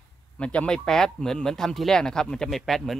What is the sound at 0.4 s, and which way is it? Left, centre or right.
Speech, left.